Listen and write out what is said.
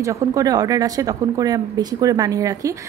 যখন করে অর্ডার আসে তখন করে বেশি করে বানিয়ে রাখি।